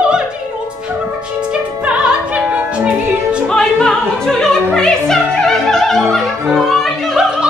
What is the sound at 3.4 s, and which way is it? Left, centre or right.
Opera, centre.